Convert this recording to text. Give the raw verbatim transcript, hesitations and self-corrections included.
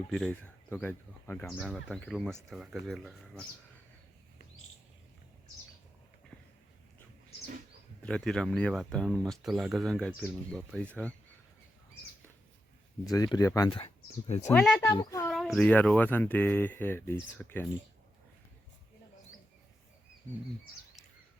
ઊભી રહી છે. તો ગાઈસ, અમારા ગામડાનું વાતાવરણ કેટલું મસ્ત લાગે છે. કુદરતી રમણીય વાતાવરણ મસ્ત લાગે છે ને ગાઈસ. ફિલ્મ બપાઈ છે. જય પ્રિયા પાંચા. તો ગાઈસ, પ્રિયા રોવા છે ને તે હેડી શકે નહીં.